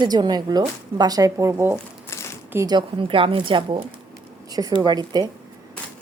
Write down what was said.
জন্য এগুলো বাসায় পরবো কি যখন গ্রামে যাব শ্বশুর বাড়িতে।